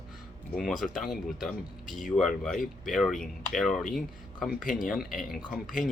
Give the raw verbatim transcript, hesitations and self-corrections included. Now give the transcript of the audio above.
무엇을 땅에 묻다 B U R Y burying, burying companion and companion.